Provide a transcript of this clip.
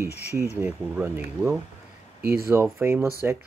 She 중에 고르란 얘기고요. Is a famous actress.